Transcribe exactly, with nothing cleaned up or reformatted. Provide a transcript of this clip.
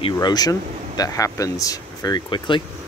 Erosion that happens very quickly.